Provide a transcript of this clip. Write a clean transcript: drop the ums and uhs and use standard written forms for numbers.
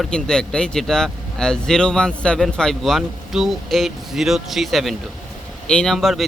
কিন্তু একটাই, যেটা 01751280372, এই নাম্বার।